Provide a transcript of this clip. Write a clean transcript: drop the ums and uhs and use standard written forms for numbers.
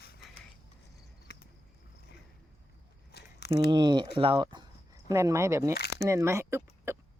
นี่เรา แน่นไหมแบบนี้ แน่นไหมอึ๊บอึ๊บ